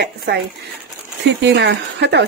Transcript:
ใส่ ที่จริงนะ เขาเจ้า